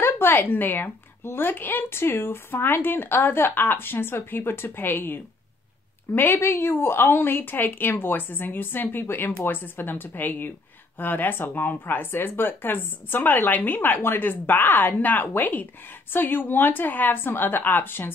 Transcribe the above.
Put a button there. Look into finding other options for people to pay you. Maybe you only take invoices and you send people invoices for them to pay you. Oh, that's a long process, but because somebody like me might want to just buy, not wait. So you want to have some other options.